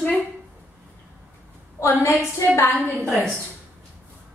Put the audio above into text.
में। और नेक्स्ट है बैंक इंटरेस्ट।